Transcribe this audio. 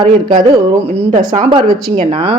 இருக்காது. இந்த சாம்பார் வச்சிங்கன்னா.